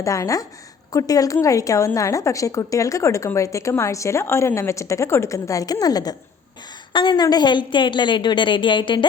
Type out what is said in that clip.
അതാണ്. കുട്ടികൾക്കും കഴിക്കാവുന്നതാണ്. പക്ഷേ കുട്ടികൾക്ക് കൊടുക്കുമ്പോഴത്തേക്കും ആഴ്ചയിൽ ഒരെണ്ണം വെച്ചിട്ടൊക്കെ കൊടുക്കുന്നതായിരിക്കും നല്ലത്. അങ്ങനെ നമ്മുടെ ഹെൽത്തി ആയിട്ടുള്ള ലഡു ഇവിടെ റെഡി ആയിട്ടുണ്ട്.